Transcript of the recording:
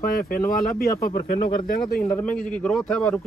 फेनवाल अभी आप परफेनो कर देंगे तो ये नरमे की ग्रोथ है वह रुक।